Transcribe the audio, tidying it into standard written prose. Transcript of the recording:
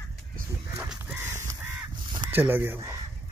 चला गया वो।